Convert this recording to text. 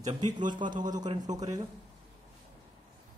जब भी close path होगा तो करंट फ्लो करेगा।